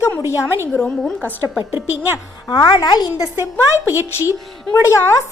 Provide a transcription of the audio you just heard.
முடியாம நீங்க ரொம்பவும் கஷ்டப்பட்டிருப்பீங்க. ஆனால் இந்த செவ்வாய் பயிற்சி உங்களுடைய ஆசை